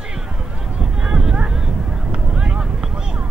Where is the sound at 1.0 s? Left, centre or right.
Centre.